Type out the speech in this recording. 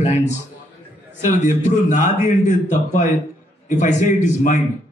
Plans? Sir, అది ఎప్పుడు నాది అంటే తప్ప. If I say it is mine.